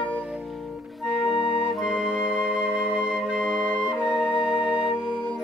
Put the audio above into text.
(no speech)